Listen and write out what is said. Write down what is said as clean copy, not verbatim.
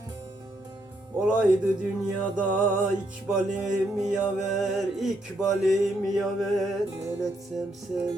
Olaydı dünyada ikbalim yaver, ikbalim yaver, el etsem.